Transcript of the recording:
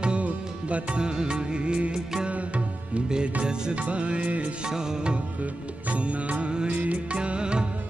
तो बताएं क्या, बेजज़्बाए शौक सुनाएं क्या।